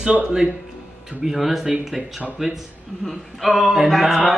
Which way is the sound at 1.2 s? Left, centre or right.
Centre.